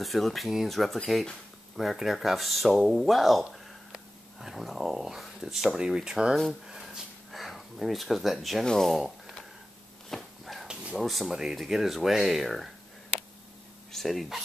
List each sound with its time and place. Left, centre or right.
0.0 s speech: centre
3.9 s a sound: centre
5.8 s speech: centre
6.7 s dog: centre
7.2 s gasp: centre
8.6 s speech: centre
10.0 s a sound: centre
10.7 s a sound: centre
11.0 s speech: centre
13.9 s speech: centre